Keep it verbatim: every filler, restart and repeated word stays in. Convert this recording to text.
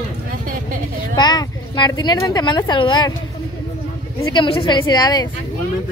Pa, Martín Erden te manda a saludar. Dice que muchas felicidades. Igualmente.